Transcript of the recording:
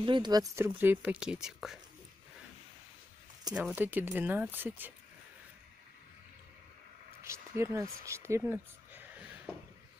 Рублей, 20 рублей пакетик. А вот эти 12, 14, 14.